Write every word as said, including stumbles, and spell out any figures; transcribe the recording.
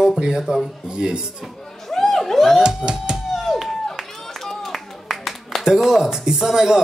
При этом есть. Понятно? Так вот, и самое главное.